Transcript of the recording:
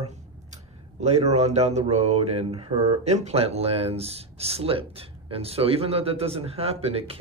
Later on down the road, and her implant lens slipped. And so even though that doesn't happen, it